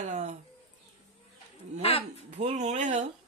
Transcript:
মোৰ ভুল মোৰে হ'ল।